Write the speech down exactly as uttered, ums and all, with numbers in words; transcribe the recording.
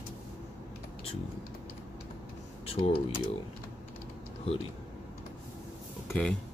Tutorial hoodie. Okay.